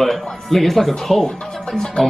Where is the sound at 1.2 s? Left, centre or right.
Centre.